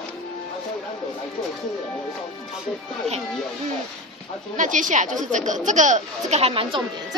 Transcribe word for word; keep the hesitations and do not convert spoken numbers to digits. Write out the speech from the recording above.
那接下来就是这个，这个这个还蛮重点。